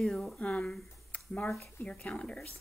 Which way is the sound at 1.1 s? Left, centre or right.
Left.